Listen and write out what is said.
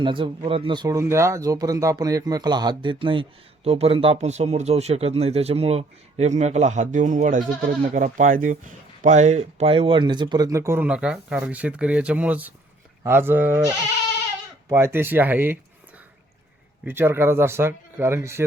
वाढण्याचा प्रयत्न सोडून द्या. जोपर्यंत आपण एकमेकाला हात देत नाही तोपर्यंत आपण समोर जाऊ शकत नाही. त्याच्यामुळं एकमेकाला हात देऊन वाढायचा प्रयत्न करा. पाय वाढण्याचे प्रयत्न करू नका, कारण की शेतकरी याच्यामुळंच आज पायथ्याशी आहे. विचार करा जरासा, कारण की.